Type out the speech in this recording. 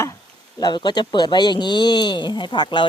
เราก็จะเปิดไว้อย่างนี้ ให้ผักเรา